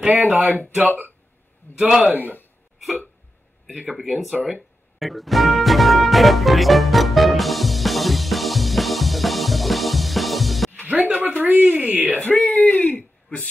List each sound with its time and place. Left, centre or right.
0.0 s speech: right
1.8 s a man's voice: centre
2.0 s speech: right
3.9 s speech: centre
4.9 s music: centre
10.9 s a sound: right
12.2 s speech: left
12.7 s a sound: left